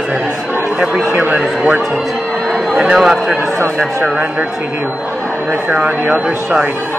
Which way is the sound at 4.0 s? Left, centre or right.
Right.